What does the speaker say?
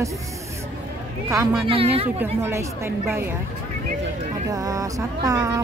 Keamanannya sudah mulai standby ya. Ada satpam.